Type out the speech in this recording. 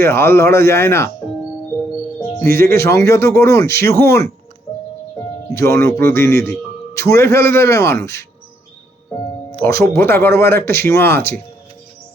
হাল ধরা যায় না। নিজেকে সংযত করুন, শিখুন। জনপ্রতিনিধি ছুঁড়ে ফেলে দেবে মানুষ। অসভ্যতা করবার একটা সীমা আছে।